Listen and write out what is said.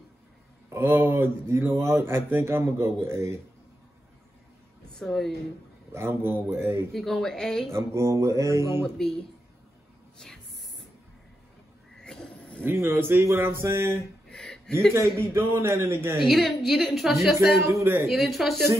Oh, you know what? I think I'm gonna go with A. So I'm going with A. You going with A? I'm going with A. I'm going with B. Yes. You know, see what I'm saying? You can't be doing that in the game. You didn't trust yourself. You can't do that. You didn't trust yourself.